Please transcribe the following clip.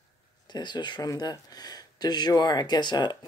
This is from the DuJour, I guess.